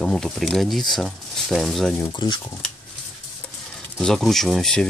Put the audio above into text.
Кому-то пригодится. Ставим заднюю крышку. Закручиваем все.